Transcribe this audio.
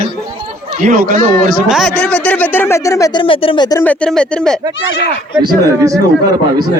கீழே உட்காந்து ஒவ்வொரு ஸ்டெப். திரும்ப திரும்ப திரும்ப திரும்ப திரும்ப திரும்ப திரும்ப திரும்ப திரும்ப. விஷ்ணு, விஷ்ணு, உட்காருப்பா விஷ்ணு.